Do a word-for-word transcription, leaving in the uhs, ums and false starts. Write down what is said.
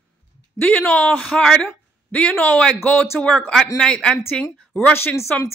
Do you know how hard? Do you know I go to work at night and thing, rushing sometimes?